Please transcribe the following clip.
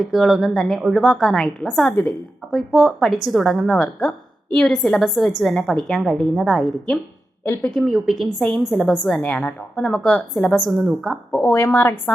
ടോപ്പിക്കുകളൊന്നും തന്നെ ഒഴിവാക്കാനായിട്ടുള്ള സാധ്യതയില്ല. അപ്പോൾ ഇപ്പോൾ പഠിച്ചു തുടങ്ങുന്നവർക്ക് ഈ ഒരു സിലബസ് വെച്ച് തന്നെ പഠിക്കാൻ കഴിയുന്നതായിരിക്കും. എൽപിക്കും യുപിക്കും സെയിം സിലബസ് തന്നെയാണ് കേട്ടോ. അപ്പോൾ നമുക്ക് സിലബസ് ഒന്ന് നോക്കാം. അപ്പോൾ OMR exam.